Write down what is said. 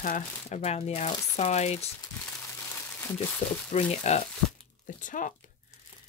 Around the outside and just sort of bring it up the top.